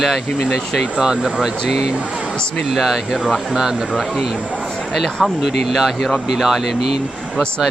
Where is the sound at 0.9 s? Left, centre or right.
Centre.